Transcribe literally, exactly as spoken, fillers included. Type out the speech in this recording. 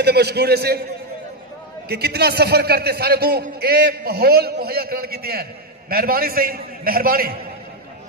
मशकूर ऐसे कि कितना सफर करते सारे को ए माहौल मुहैया करन कीते हैं। मेहरबानी सही, मेहरबानी।